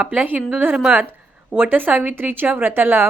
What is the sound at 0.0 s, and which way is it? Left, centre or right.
A woman's voice, right.